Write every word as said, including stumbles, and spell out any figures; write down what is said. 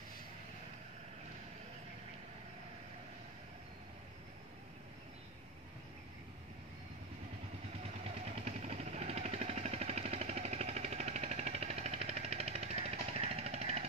(no speech)